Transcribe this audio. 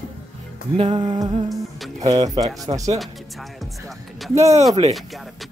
No. Perfect, that's it. Lovely.